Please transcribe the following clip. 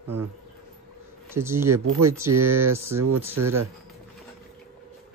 这只也不会接食物吃的。